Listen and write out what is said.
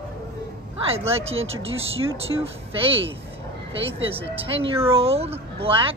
I'd like to introduce you to Faith. Faith is a 10-year-old black